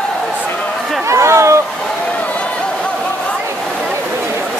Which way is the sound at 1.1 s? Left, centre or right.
Right.